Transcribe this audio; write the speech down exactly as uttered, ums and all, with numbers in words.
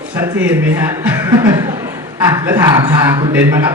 ชัดเจนไหมฮะ อ่ะ แล้วถามทางคุณเบนซ์มาครับ